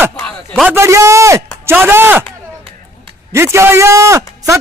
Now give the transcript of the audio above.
बहुत बढ़िया। 14 जीत के भैया।